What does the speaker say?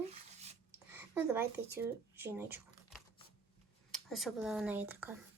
Ну, давайте цю жіночку. Особливо в неї така.